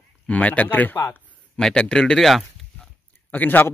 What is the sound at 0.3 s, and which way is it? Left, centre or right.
Speech, left.